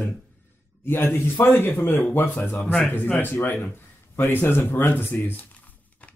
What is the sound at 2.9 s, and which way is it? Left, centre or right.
Speech, left.